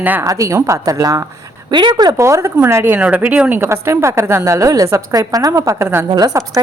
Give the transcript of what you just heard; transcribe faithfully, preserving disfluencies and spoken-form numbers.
அதையும் பார்த்துடலாம். வீடியோக்குள்ளே போகிறதுக்கு முன்னாடி என்னோட வீடியோ நீங்கள் ஃபஸ்ட் டைம் பார்க்குறதா இருந்தாலும், இல்லை சப்ஸ்கிரைப் பண்ணாமல் பார்க்குறதா இருந்தாலும் சப்ஸ்கிரைப்.